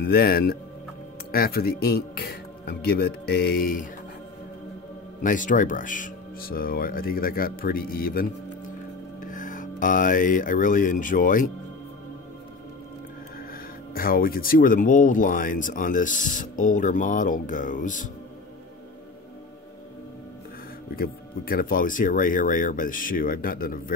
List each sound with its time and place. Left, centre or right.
0.0 s speech: left
5.2 s speech: left
13.9 s speech: left
20.9 s speech: left